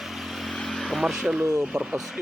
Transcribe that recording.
Commercial పర్పస్కి.